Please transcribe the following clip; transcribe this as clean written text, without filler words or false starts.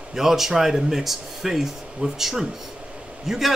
Y'all try to mix faith with truth. You got